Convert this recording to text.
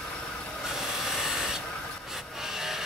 (no speech)